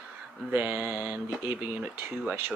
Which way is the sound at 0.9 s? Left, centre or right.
Right.